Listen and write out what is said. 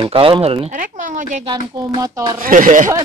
Jengkal meureun. Rek mau ngojegan ku motor.